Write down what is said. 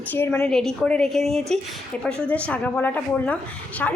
মানে রেডি করে রেখে দিয়েছি। এরপর শুধু শাঁখা পলাটা পরলাম। শাড়ি।